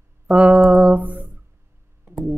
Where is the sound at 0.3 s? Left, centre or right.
Centre.